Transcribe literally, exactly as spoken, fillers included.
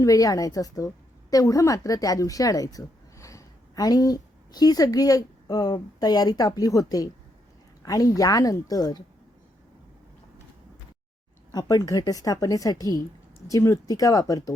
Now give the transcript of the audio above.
वेळी आणायचं असतं, तेवढं मात्र त्या दिवशी आणायचं. आणि ही सगळी तयारी तर आपली होते. आणि यानंतर आपण घटस्थापनेसाठी जी मृत्तिका वापरतो.